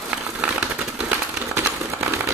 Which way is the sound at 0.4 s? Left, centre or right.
Centre.